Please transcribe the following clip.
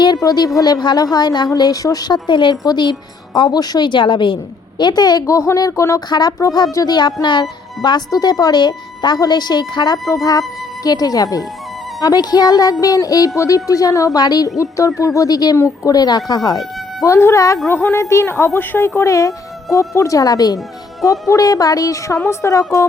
এর প্রদীপ হলে ভালো হয়, না হলে সর্ষার তেলের প্রদীপ অবশ্যই জ্বালাবেন। এতে গ্রহণের কোনো খারাপ প্রভাব যদি আপনার বাস্তুতে পড়ে তাহলে সেই খারাপ প্রভাব কেটে যাবে। তবে খেয়াল রাখবেন, এই প্রদীপটি যেন বাড়ির উত্তর পূর্ব দিকে মুখ করে রাখা হয়। বন্ধুরা, গ্রহণের দিন অবশ্যই করে কর্পূর জ্বালাবেন। কর্পূরে বাড়ির সমস্ত রকম